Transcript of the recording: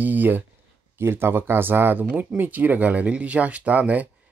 Que ele estava casado. Muito mentira, galera. Ele já está, né?